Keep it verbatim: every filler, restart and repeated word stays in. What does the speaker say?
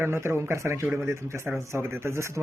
मित्रांनो, तर ओमकार सरांच्या व्हिडिओमध्ये तुमच्या सर्वांचं स्वागत आहे. तर जसं तुम्हाला